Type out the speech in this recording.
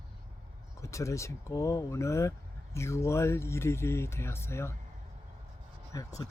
고추를 심고 오늘 6월 1일이 되었어요.